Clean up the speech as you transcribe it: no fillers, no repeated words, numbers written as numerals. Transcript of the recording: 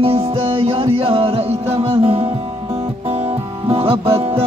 Dengizda yor yor aytaman, muhabbatda.